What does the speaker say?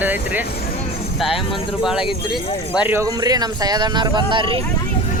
ಐತ್ರಿ. ಟೈಮ್ ಅಂತೂ ಭಾಳ ಆಗೈತ್ರಿ. ಬರ್ರಿ ಹೋಗುಮ್ರಿ. ನಮ್ಮ ಸಯ್ಯದಣ್ಣಾರು ಬಂದಾರ್ರಿ.